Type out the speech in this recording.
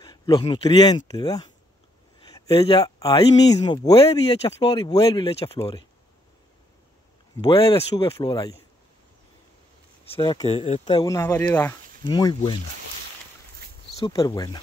Los nutrientes, ¿verdad? Ella ahí mismo vuelve y echa flores y vuelve y le echa flores. Vuelve, sube flor ahí. O sea que esta es una variedad muy buena. Súper buena.